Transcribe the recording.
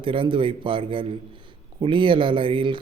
திறந்து வைப்பார்கள். குளியலறையில்.